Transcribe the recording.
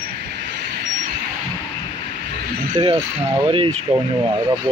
Интересно, аварийка у него работает.